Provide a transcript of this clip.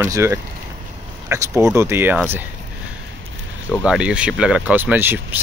जो एक्सपोर्ट होती है यहाँ से, तो गाड़ी शिप लग रखा है उसमें, शिप।